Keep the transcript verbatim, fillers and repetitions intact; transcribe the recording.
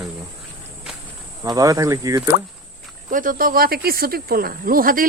মা বাবা থাকলে কি হতো? কই তো তো গাতে কিছু টিকবো না, লোহা দিলে।